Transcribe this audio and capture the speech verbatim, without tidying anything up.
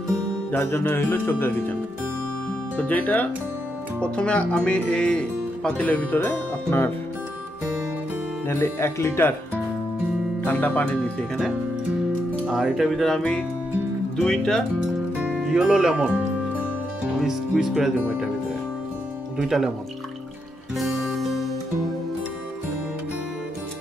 যার জন্য হইলো চোকদার কিচেন। তো যেটা প্রথমে আমি এই পাতিলের ভিতরে আপনার নিয়ারলি এক লিটার ঠান্ডা পানি নিছি এখানে, আর এটার ভিতরে আমি দুইটা ইয়েলো লেমন আমি স্কুইজ করে দেবো। এটার ভিতরে দুইটা লেমন।